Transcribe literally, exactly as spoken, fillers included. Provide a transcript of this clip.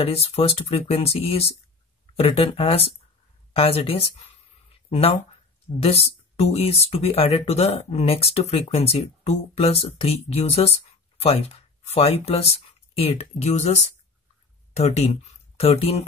That is, first frequency is written as as it is. Now this two is to be added to the next frequency. two plus three gives us five. five plus eight gives us thirteen. thirteen.